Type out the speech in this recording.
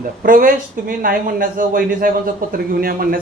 प्रवेश तुम्ही नाही म्हणण्याचं, वहिनी साहेबांचं पत्र घेऊन या म्हणण्याचं.